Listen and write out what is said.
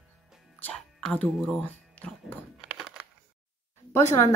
Cioè, adoro troppo. Poi sono andata.